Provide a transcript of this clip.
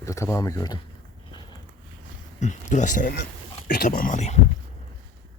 Burada tabağımı gördüm. Dur aslanım. Bir tabağımı alayım.